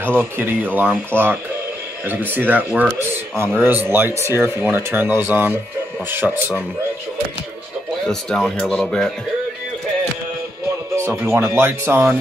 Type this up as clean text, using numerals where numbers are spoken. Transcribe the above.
Hello Kitty alarm clock. As you can see, that works. There is lights here if you want to turn those on. I'll shut some this down here a little bit. So if you wanted lights on,